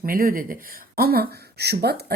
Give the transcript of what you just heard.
Ödedi. Ama Şubat